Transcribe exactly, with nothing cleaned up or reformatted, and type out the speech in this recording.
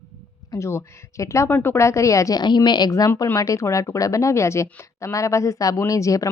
જુઓ, જેટલા પણ ટુકડા કર્યા છે, અહીં મેં એક્ઝામ્પલ માટે થોડા ટુકડા બનાવ્યા છે. તમારા પાસે સાબુની જે પ્રમાણે.